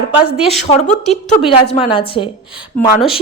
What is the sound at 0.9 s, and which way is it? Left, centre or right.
A woman's voice, left.